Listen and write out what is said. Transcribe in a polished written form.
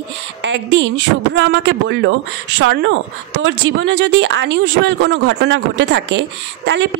একদিন শুভ্র আমাকে বলল, স্বর্ণ, তোর জীবনে যদি আনইউজুয়াল কোনো ঘটনা ঘটে থাকে তাহলে।